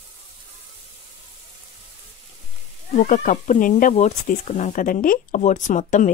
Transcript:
ఒక కప్పు నిండా ఓట్స్ తీసుకున్నాం కదండి, ఆ ఓట్స్ మొత్తం.